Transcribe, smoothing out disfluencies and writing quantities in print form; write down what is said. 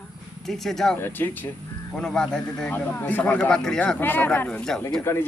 ठीक छै, जाओ। ठीक छै, कोनो बात हेतै तऽ एकदम दिल खोल के बात करिए। कोनो घबरा जाओ, लेकिन कनि।